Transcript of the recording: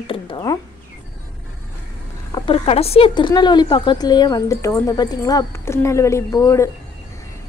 இருந்தோம். அப்புறம் கடைசியாக திருநெல்வேலி பக்கத்துலேயே வந்துட்டோம். இந்த பார்த்தீங்களா திருநெல்வேலி போர்டு.